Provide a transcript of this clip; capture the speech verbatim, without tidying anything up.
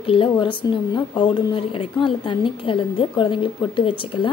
இல்லை உரசினோம்னா பவுடர் மாதிரி கிடைக்கும். அதில் தண்ணி கலந்து குழந்தைங்களுக்கு பொட்டு வச்சுக்கலாம்.